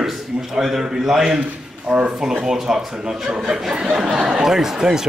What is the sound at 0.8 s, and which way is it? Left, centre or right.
Speech, centre.